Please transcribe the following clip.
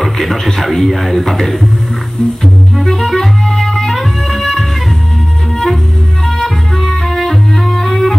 Porque no se sabía el papel.